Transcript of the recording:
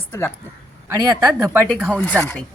मस्त लागतो. आणि आता धपाटे खाऊन सांगते.